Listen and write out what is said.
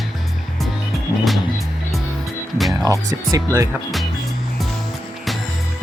เหงื่อออกซิบๆเลยครับ